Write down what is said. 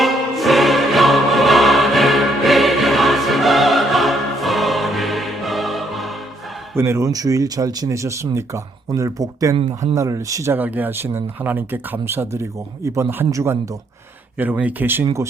은혜로운 주일 잘 지내셨습니까? 오늘 복된 한날을 시작하게 하시는 하나님께 감사드리고 이번 한 주간도 여러분이 계신 곳